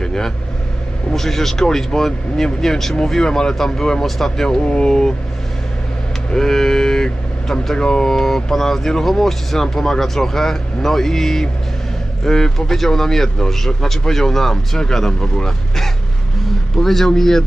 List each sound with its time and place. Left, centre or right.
0.0 s vehicle: centre
1.1 s speech: centre
4.6 s speech: left
6.3 s speech: centre